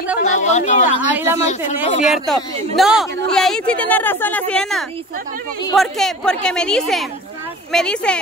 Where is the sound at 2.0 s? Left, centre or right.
Centre.